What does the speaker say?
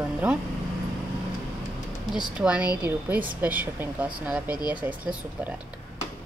வந்துடும். Just 180 rupees plus shipping cost. நல்லா பெரிய சைஸில் சூப்பராக இருக்குது.